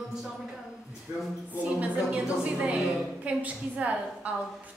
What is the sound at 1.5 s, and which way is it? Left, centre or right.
A woman's voice, centre.